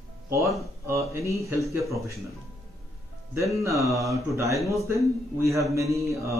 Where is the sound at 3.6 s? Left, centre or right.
Centre.